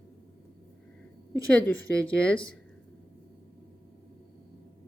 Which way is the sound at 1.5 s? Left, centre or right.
Centre.